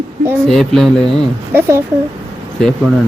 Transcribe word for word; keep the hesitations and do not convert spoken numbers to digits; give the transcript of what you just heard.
Safe లేలే. Safe. సేఫ్లోనే.